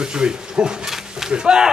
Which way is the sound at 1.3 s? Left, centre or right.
Centre.